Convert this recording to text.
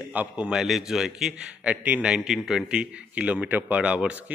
आपको माइलेज जो है कि 18, 19, 20 kilometre per hours की।